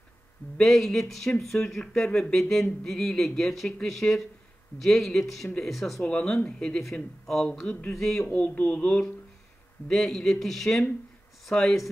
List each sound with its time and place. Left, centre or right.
0.6 s speech: centre
8.4 s speech: left
9.8 s speech: centre